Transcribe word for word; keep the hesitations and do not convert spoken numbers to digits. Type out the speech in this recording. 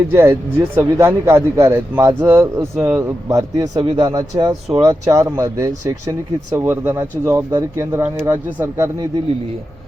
जे आहेत, जे संविधानिक अधिकार आहेत, माझं स- भारतीय संविधानाच्या सोळा चारमध्ये शैक्षणिक हित संवर्धनाची जबाबदारी केंद्र आणि राज्य सरकारने दिलेली आहे.